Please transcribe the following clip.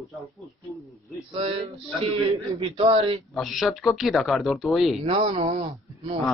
Să și iubitoare. Așa șapte copii dacă are doar tu o ei. Nu, nu, nu. Nu.